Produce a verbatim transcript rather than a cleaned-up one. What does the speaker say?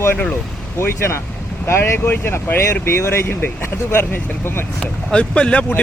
പോയിന്റുള്ളൂ. കോഴിച്ചെന, താഴെ കോഴിച്ചെന പഴയ ഒരു ബീവറേജ് ഉണ്ട്. അത് പറഞ്ഞ ചിലപ്പോൾ മനസ്സിലാവും. അതിപ്പോ ഇല്ല, പൂട്ടി.